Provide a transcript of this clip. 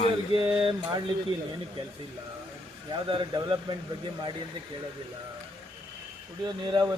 ಅವ್ರಿಗೆ ಮಾಡಲಿಕ್ಕೆ ಇನ್ನೇನು ಕೆಲಸ ಇಲ್ಲ. ಯಾವ್ದಾದ್ರು ಡೆವಲಪ್ಮೆಂಟ್ ಬಗ್ಗೆ ಮಾಡಿ ಅಂತ ಕೇಳೋದಿಲ್ಲ. ಕುಡಿಯೋ ನೀರಾವರಿ.